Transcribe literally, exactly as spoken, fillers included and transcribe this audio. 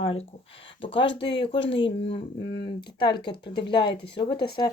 До кожної, кожної детальки от придивляєтесь, робите все.